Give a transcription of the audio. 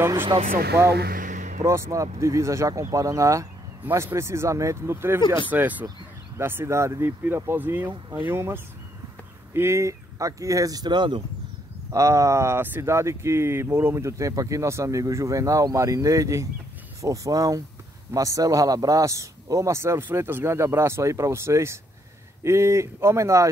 Estamos no estado de São Paulo, próxima divisa já com o Paraná, mais precisamente no trevo de acesso da cidade de Pirapozinho, Anhumas, e aqui registrando a cidade que morou muito tempo aqui, nosso amigo Juvenal, Marineide, Fofão, Marcelo Ralabraço, ô Marcelo Freitas, grande abraço aí para vocês. E homenagem.